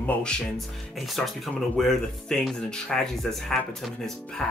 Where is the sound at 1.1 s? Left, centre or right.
Centre.